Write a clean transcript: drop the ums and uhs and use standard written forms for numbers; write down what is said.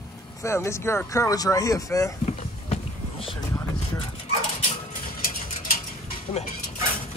Fam, this girl Courage right here, fam. Let me show y'all this girl. Come here.